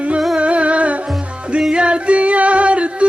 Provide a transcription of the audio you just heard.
Diyar diyar.